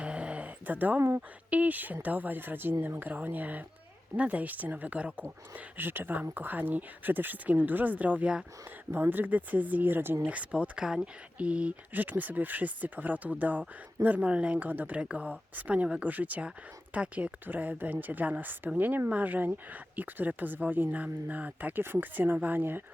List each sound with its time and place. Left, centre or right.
0.0 s a sound: centre
1.5 s speech: centre
8.9 s speech: right